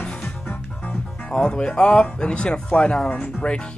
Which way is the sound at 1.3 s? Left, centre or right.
Centre.